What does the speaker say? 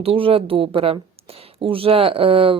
Дуже добре. Уже.